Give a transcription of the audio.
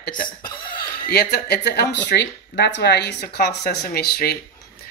It's a Elm Street. That's what I used to call Sesame Street.